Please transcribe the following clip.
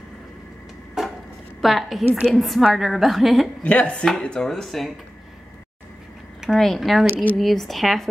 But he's getting smarter about it. Yeah, see, it's over the sink. All right, now that you've used half